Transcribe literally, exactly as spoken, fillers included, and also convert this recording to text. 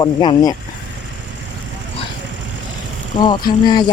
นกันเนี่ย ก็ข้างหน้า